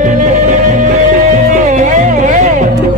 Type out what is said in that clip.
Ayo, ayo.